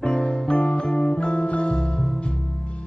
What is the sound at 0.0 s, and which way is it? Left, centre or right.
Music, left.